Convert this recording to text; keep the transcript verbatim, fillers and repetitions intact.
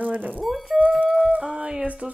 Duele mucho. Ay, esto.